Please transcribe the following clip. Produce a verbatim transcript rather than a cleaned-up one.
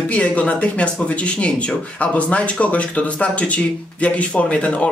Wypijaj go natychmiast po wyciśnięciu, albo znajdź kogoś, kto dostarczy Ci w jakiejś formie ten olej.